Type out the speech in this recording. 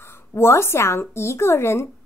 我想一个人。